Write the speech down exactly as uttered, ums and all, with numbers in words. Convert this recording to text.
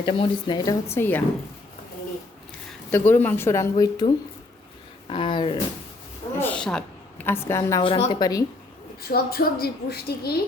এটা মরিচ না, এটা হচ্ছে ইয়া। তো গরু মাংস রানবো একটু, আর শাক আজকে আর নাও রানতে পারি। সব সবজির পুষ্টি কি?